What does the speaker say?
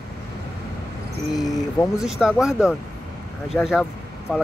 E vamos estar aguardando. Já já fala.